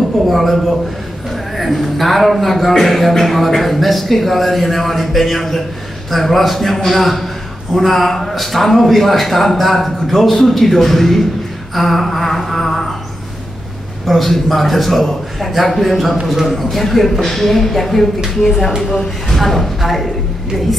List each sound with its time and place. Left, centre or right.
0.3 s speech: centre
1.6 s a sound: centre
2.9 s speech: centre
11.7 s a sound: centre
14.0 s speech: centre
18.4 s speech: centre